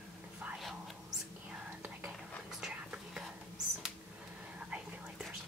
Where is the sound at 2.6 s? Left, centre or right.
Centre.